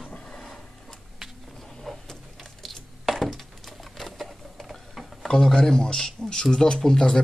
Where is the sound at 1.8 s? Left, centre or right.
Centre.